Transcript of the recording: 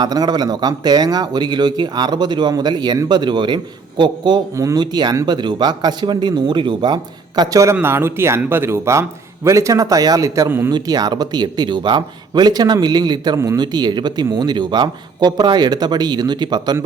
സാധനങ്ങളുടെ വില നോക്കാം. തേങ്ങ ഒരു കിലോയ്ക്ക് 60 രൂപ മുതൽ 80 രൂപ വരെയും, കൊക്കോ 350 രൂപ, കശുവണ്ടി 100 രൂപ, കച്ചോലം 450 രൂപ, വെളിച്ചെണ്ണ തയ്യാർ ലിറ്റർ 368 രൂപ, വെളിച്ചെണ്ണ മില്ലിംഗ് ലിറ്റർ 373 രൂപ, കൊപ്ര എടുത്തപടി 219.